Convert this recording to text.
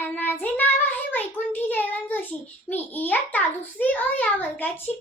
माझे नाव आहे वैकुंठी जयवंत जोशी. मी इयत्ता दुसरी अ या वर्गात शिकते.